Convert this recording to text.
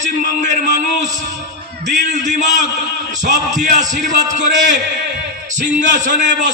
পশ্চিমবঙ্গের মানুষ দিল দিমাগ সব দিয়ে আশীর্বাদ করে সিংহাসনে।